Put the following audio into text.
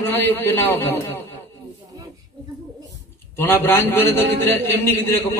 ᱵᱮᱱᱟᱣ ᱟᱠᱟᱫᱟ᱾ ᱛᱚ ᱚᱱᱟ ᱵᱨᱟᱧᱪ ᱠᱚᱨᱮ ᱫᱚ ᱜᱤᱫᱽᱨᱟᱹ ᱮᱢᱱᱤ ᱜᱤᱫᱽᱨᱟᱹ ᱠᱚ।